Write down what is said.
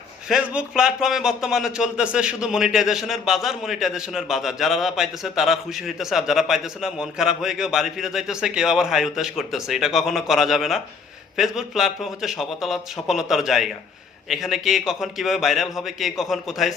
Facebook প্ল্যাটফর্মে বর্তমানে চলতেছে শুধু মনিটাইজেশনের বাজার, মনিটাইজেশনের বাজার। যারা পাইতেছে তারা খুশি হইতেছে, আর যারা পাইতেছে না মন খারাপ হয়ে কেউ বাড়ি ফিরে যাইতেছে, কেউ আবার হাই হুতাশ করতেছে। এটা কখনো করা যাবে না। ফেসবুক প্ল্যাটফর্ম হচ্ছে সফলতার জায়গা। এখানে কে কখন কিভাবে ভাইরাল হবে, কে কখন কোথায়।